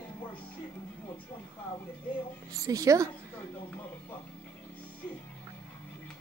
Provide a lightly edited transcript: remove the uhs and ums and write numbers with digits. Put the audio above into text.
Sicher?